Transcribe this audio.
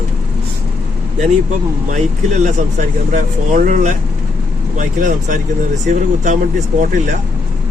ഞാനിപ്പം മൈക്കിലല്ല സംസാരിക്കുന്നത്, നമ്മുടെ ഫോണിലുള്ള മൈക്കിലാണ് സംസാരിക്കുന്നത്. റിസീവർ കുത്താൻ വേണ്ടി സ്പോട്ടില്ല.